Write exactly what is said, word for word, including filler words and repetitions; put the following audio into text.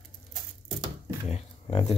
Oke, nanti.